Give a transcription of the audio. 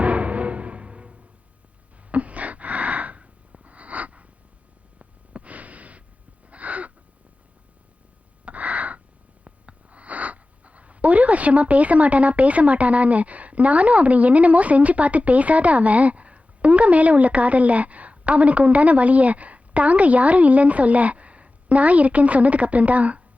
ஒரு வருஷமா பேச மாட்டானா பேச மாட்டானான்னு நானும் அவனை என்னென்னமோ செஞ்சு பார்த்து பேசாத அவன் உங்க மேல உள்ள காதல்ல அவனுக்கு உண்டான வலிய தாங்க யாரும் இல்லைன்னு சொல்ல நான் இருக்கேன்னு சொன்னதுக்கு அப்புறம் தான்.